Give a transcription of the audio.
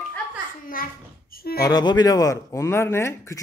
Şunlar. Şunlar. Araba bile var. Onlar ne? Küçük.